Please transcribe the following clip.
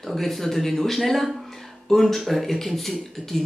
Da geht's natürlich noch schneller. Und ihr könnt die